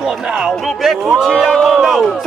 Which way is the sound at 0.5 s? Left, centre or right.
Centre.